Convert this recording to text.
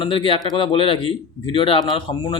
আপনাদেরকে একটা কথা বলে রাখি, ভিডিওটা আপনারা সম্পূর্ণ।